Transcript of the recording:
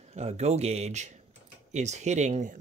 Go gauge is hitting